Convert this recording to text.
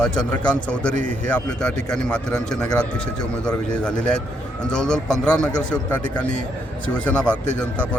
चंद्रकांत चौधरी हे आपले त्या ठिकाणी माथेरानचे नगराध्यक्षाचे उमेदवार विजयी झालेले आहेत आणि जवळजवळ 15 नगरसेवक त्या ठिकाणी शिवसेना भारतीय जनता.